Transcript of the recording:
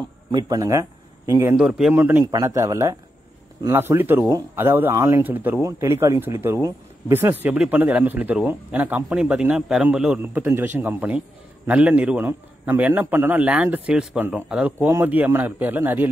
Meet பண்ணுங்கள். நீங்கள் எந்த ஒரு பேமெண்ட்டும் நீங்கள் பண்ண தேவையில்ல. நான் சொல்லித் தருவோம். அதாவது ஆன்லைன் சொல்லித் தருவோம், டெலிகாலிங் சொல்லித் தருவோம், பிஸ்னஸ் எப்படி பண்ணுறது எல்லாமே சொல்லித் தருவோம். ஏன்னா கம்பெனி பார்த்தீங்கன்னா பெரம்பூரில் ஒரு 35 வருஷம் கம்பெனி, நல்ல நிறுவனம். நம்ம என்ன பண்ணுறோம்னா லேண்டு சேல்ஸ் பண்ணுறோம். அதாவது கோமதி அம்மன் நகர் பேரில் நிறைய.